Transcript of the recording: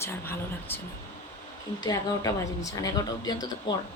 আর ভালো লাগছে না, কিন্তু 11টা বাজেনি, 11:30 অবধি অন্তত পড়।